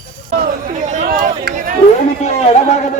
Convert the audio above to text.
ವೇದಿಕೆಯ ಎಡಭಾಗದಲ್ಲಿ.